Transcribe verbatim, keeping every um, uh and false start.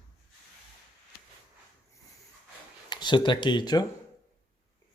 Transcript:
세탁기 있죠?